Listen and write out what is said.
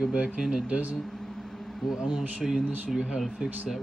Go back in, it doesn't. Well, I'm going to show you in this video how to fix that.